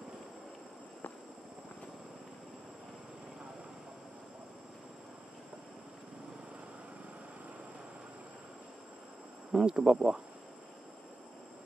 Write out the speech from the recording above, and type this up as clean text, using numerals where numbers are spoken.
ក្បបអស់។